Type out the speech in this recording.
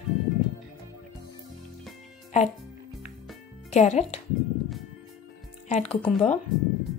Add carrot, add cucumber.